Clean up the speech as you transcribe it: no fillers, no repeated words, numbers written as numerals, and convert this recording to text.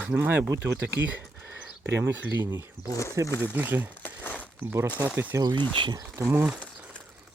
Не має бути отаких прямих ліній, бо це буде дуже бросатися у вічі. Тому.